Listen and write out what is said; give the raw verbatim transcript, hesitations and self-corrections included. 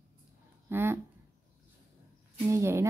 Đó. Như vậy nó.